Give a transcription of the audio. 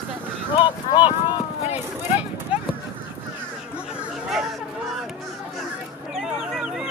Off, off.